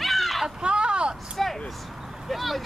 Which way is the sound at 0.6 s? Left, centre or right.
Right.